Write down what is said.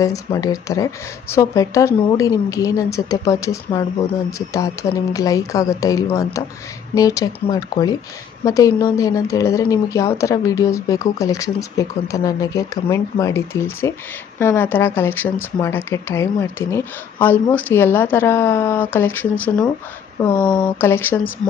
ಮಾಡಿರ್ತಾರೆ. So better ನೋಡಿ, ನಿಮ್ಗೆ ಏನು ಅನಿಸುತ್ತೆ, ಪರ್ಚೇಸ್ ಮಾಡ್ಬೋದು ಅನಿಸುತ್ತಾ ಅಥವಾ ನಿಮ್ಗೆ ಲೈಕ್ ಆಗುತ್ತಾ ಇಲ್ವಾ ಅಂತ ನೀವು ಚೆಕ್ ಮಾಡ್ಕೊಳ್ಳಿ. ಮತ್ತು ಇನ್ನೊಂದು ಏನಂತ ಹೇಳಿದ್ರೆ, ನಿಮ್ಗೆ ಯಾವ ಥರ ವೀಡಿಯೋಸ್ ಬೇಕು, ಕಲೆಕ್ಷನ್ಸ್ ಬೇಕು ಅಂತ ನನಗೆ ಕಮೆಂಟ್ ಮಾಡಿ ತಿಳಿಸಿ. ನಾನು ಆ ಥರ ಕಲೆಕ್ಷನ್ಸ್ ಮಾಡೋಕ್ಕೆ ಟ್ರೈ ಮಾಡ್ತೀನಿ. ಆಲ್ಮೋಸ್ಟ್ ಎಲ್ಲ ಥರ ಕಲೆಕ್ಷನ್ಸನ್ನು ಕಲೆಕ್ಷನ್ಸ್.